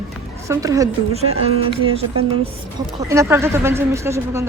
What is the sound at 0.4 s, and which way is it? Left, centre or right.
Speech, centre.